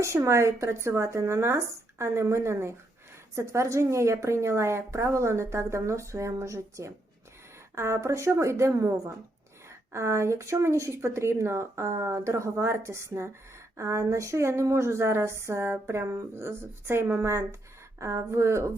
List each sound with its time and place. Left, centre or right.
0.0 s a woman's voice: right